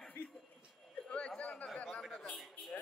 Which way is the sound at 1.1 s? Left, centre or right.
Left.